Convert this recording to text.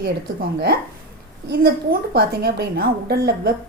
எடுத்துக்கோங்க. இந்த பூண்டு பார்த்தீங்க அப்படின்னா உடலில் வெப்ப